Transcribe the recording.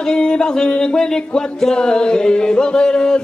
'Barzh ur gwele koad karre. Bordelez.